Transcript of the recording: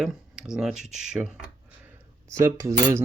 Значить, що цеп вже.